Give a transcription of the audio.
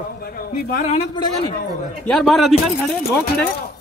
नहीं, बाहर आना तो पड़ेगा नहीं यार, बाहर अधिकारी खड़े, लोग खड़े।